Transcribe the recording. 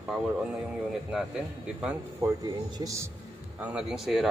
Power on na yung unit natin. Depant 40 inches. Ang naging sira.